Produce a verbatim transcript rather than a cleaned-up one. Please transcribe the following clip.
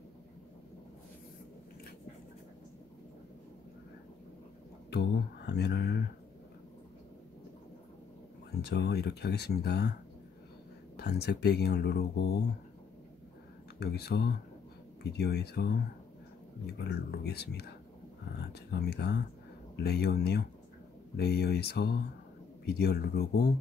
또 화면을 먼저 이렇게 하겠습니다. 단색 배경을 누르고 여기서 미디어에서 이거를 누르겠습니다. 아, 죄송합니다. 레이어네요. 레이어에서 미디어를 누르고.